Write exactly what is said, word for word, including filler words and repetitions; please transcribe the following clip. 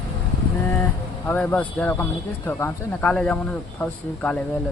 ને હવે બસ જરા કામ નીકળીશ, થોડું કામ છે ને કાલે જવાનું ફર્સ્ટ, કાલે વહેલો.